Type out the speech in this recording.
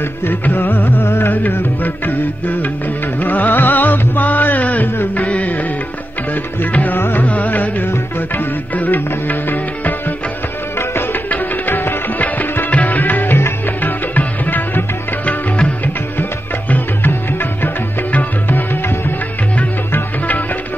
බද්දකාර පතිද මේ පායන මේ බද්දකාර පතිද මේ.